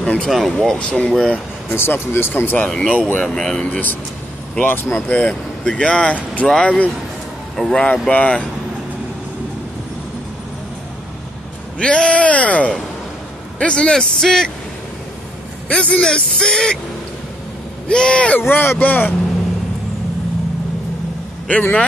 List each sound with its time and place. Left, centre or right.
0.0 s speech: centre
1.8 s speech: left
2.7 s speech: centre
4.6 s speech: left
5.1 s speech: centre
11.8 s speech: centre
15.7 s speech: centre
17.8 s speech: centre
18.4 s speech: left
21.5 s speech: centre